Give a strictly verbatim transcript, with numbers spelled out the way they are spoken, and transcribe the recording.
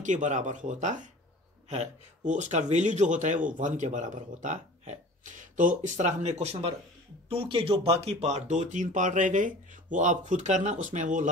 के बराबर होता है, वो उसका वैल्यू जो होता है वो वन के बराबर होता है। तो इस तरह हमने question number two के जो बाकी पार्ट दो तीन पार्ट रह गए वो आप खुद करना, उसमें वो।